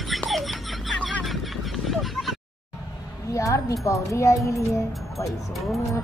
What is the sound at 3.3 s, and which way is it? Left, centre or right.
Speech, left.